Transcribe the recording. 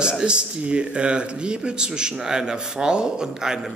Das ist die Liebe zwischen einer Frau und einem